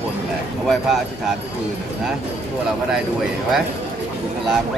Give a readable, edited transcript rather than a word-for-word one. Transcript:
คนแหละเอาไว้พระอธิษฐานทุกคืนนะพวกเราก็ได้ด้วยใช่ไหมคุณพลามก็